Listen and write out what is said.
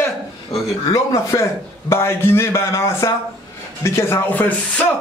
Lè moun ap fè bagay ginen, bagay marasa, likè sa ou fè l san.